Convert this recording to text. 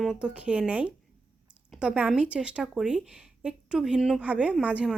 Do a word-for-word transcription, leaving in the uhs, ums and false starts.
মতো খেয়ে নেয়। তবে আমি চেষ্টা করি একটু ভিন্নভাবে মাঝে।